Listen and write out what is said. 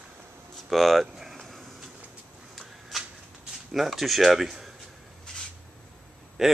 But not too shabby.